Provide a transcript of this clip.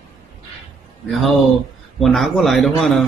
然后我拿过来的话呢。